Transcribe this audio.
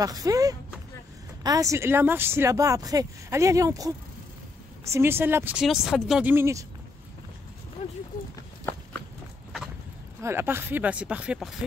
Parfait. Ah, la marche, c'est là-bas après. Allez, allez, on prend. C'est mieux celle-là, parce que sinon, ce sera dans 10 minutes. Bon, du coup. Voilà, parfait, bah c'est parfait, parfait.